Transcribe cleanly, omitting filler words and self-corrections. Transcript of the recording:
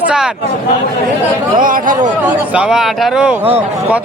চান? 18। 18.25। কত?